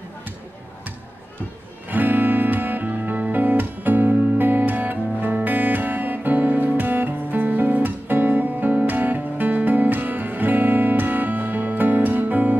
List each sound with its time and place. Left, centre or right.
1.9 s music: right